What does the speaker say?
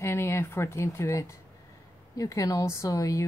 any effort into it. You can also